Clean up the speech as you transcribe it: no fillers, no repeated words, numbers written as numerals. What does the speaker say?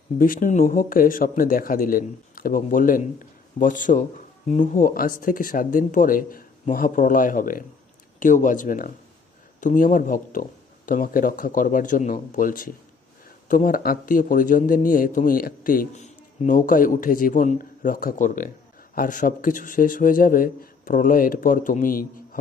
বিষ্ণু নূহকে স্বপ্নে দেখা দিলেন এবং বললেন, বৎস নূহ, আজ থেকে 7 দিন পরে মহাপ্রলয় হবে, কেউ বাঁচবে না। তুমি আমার ভক্ত, তোমাকে রক্ষা করবার জন্য বলছি। তোমার আত্মীয় পরিজনদের নিয়ে তুমি একটি নৌকায় উঠে জীবন রক্ষা করবে, আর সব কিছু শেষ হয়ে যাবে। প্রলয়ের পর তুমি।